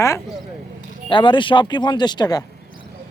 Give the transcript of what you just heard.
হ্যাঁ, এবারে সব কি 50 টাকা?